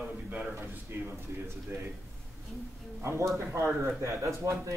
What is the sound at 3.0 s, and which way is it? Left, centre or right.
Speech, right.